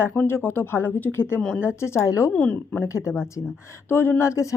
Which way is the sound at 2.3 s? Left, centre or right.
Left.